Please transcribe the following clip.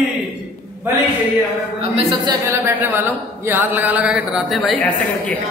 बलि चाहिए हमें। अब मैं सबसे अकेला बैठने वाला हूँ। ये हाथ लगा लगा के डराते हैं भाई, ऐसे करके।